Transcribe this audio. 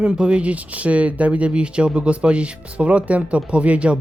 Chciałbym powiedzieć, czy WWE chciałby go sprowadzić z powrotem, to powiedziałbym.